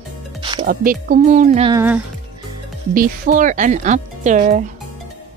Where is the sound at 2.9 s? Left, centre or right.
Right.